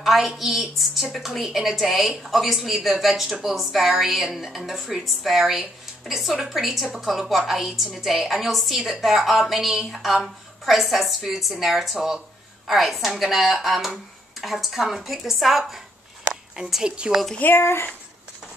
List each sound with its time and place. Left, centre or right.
0.0 s a woman's voice: centre
17.6 s speech: left